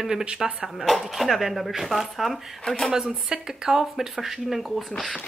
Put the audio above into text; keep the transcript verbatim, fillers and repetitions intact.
Wir mit Spaß haben. Also die Kinder werden damit Spaß haben. Habe ich nochmal so ein Set gekauft mit verschiedenen großen